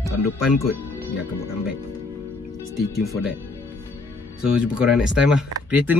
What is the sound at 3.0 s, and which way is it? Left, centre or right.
Speech, centre.